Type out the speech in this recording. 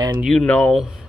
And you know